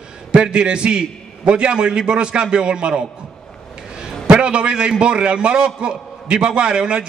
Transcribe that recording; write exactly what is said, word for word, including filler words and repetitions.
Per dire sì, votiamo il libero scambio col Marocco, però dovete imporre al Marocco di pagare una